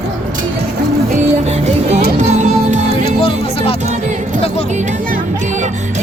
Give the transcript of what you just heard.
গরম আছে ভাত।